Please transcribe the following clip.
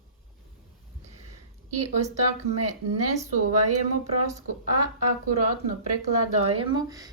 І ось так ми не суваємо праску, а акуратно прикладаємо.